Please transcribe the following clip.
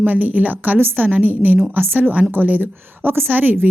మిమ్మల్ని ఇలా కలుస్తానని నేను అస్సలు అనుకోలేదు. ఒకసారి.